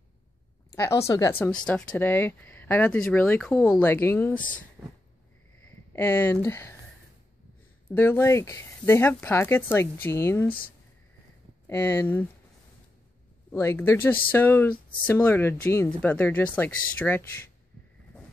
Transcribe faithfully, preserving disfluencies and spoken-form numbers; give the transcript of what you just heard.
I also got some stuff today. I got these really cool leggings, and they're like, they have pockets like jeans, and like they're just so similar to jeans, but they're just like stretch.